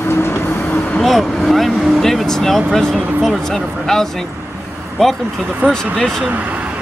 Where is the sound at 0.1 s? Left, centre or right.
Left.